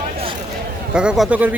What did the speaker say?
কাকা কত করে?